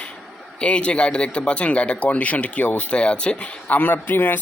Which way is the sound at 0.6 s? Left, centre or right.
Centre.